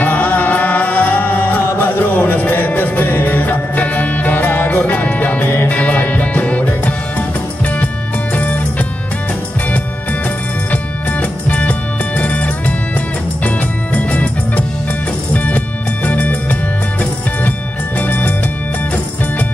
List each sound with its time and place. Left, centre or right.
0.0 s music: left
8.4 s music: left
10.7 s music: left
13.9 s music: left
17.9 s music: left